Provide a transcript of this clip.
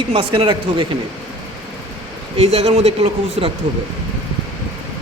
মাঝখানে রাখতে হবে, এখানে এই জায়গার মধ্যে একটা লক্ষ্যবস্তু রাখতে হবে।